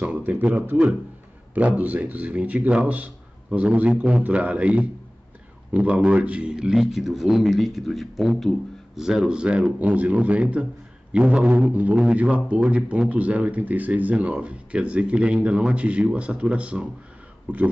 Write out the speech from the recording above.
Da temperatura para 220 graus, nós vamos encontrar aí um valor de líquido, volume líquido de 0,001190 e um volume de vapor de 0,08619. Quer dizer que ele ainda não atingiu a saturação, porque o